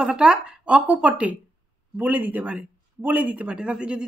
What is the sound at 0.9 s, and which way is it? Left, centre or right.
Speech, right.